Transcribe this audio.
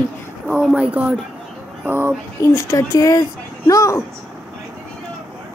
Oh my god. Oh, insta chase. No.